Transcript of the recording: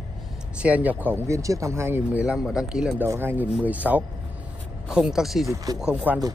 Xe nhập khẩu nguyên chiếc năm 2015 và đăng ký lần đầu 2016. Không taxi dịch vụ, không khoan đục.